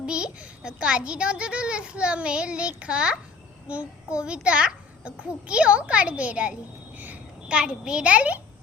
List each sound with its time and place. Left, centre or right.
0.0 s a child's voice: centre
7.5 s a child's voice: centre